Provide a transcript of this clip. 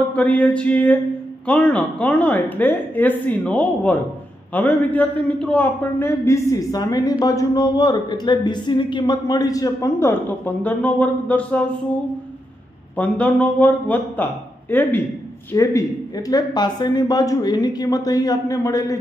કરીએ છીએ. કર્ણ, કર્ણ એટલે એસીનો વર્ગ. હવે વિદ્યાર્થી મિત્રો, આપણને બીસી સામેની બાજુનો વર્ગ એટલે બીસીની કિંમત મળી છે 15, તો 15નો વર્ગ દર્શાવશું. 15નો વર્ગ વત્તા એબી, એબી એટલે પાસેની બાજુ, એની કિંમત અહીં આપને મળેલી.